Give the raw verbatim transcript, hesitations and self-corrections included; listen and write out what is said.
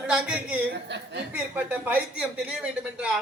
தங்கைக்கு இப்பேற்பட்ட பைத்தியம் தெரிய வேண்டும் என்றால்.